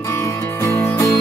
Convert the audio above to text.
(no speech)